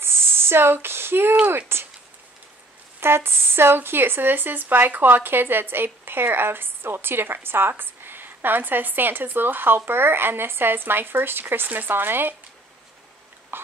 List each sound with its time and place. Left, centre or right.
0.0 s a sound: right
1.7 s speech: right
3.0 s speech: right